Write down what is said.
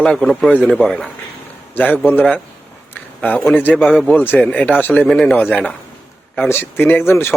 কোনো প্রয়োজনই পড়ে না। যাই হোক বন্ধুরা, উনি যেভাবে বলছেন এটা আসলে মেনে নেওয়া যায় না, কারণ তিনি একজন।